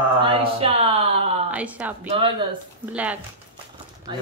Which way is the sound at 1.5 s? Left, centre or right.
Centre.